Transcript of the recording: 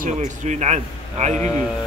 Nɛam, ɛayri.